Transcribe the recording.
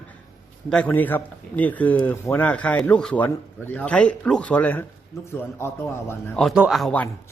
ได้คนนี้ครับ นี่คือหัวหน้าค่ายลูกสวน สวัสดีครับ ใช้ลูกสวนเลยฮะ ลูกสวนออโต้อาวันนะ ออโต้อาวัน